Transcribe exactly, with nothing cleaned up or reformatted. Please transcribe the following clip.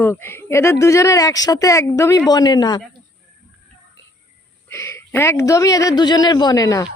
এদের দুজনের একসাথে একদমই বনে না, একদমই এদের দুজনের বনে না।